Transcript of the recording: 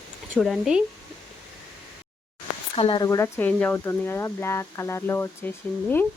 చూడండి, కలర్ కూడా చేంజ్ అవుతుంది కదా, బ్లాక్ కలర్లో వచ్చేసింది.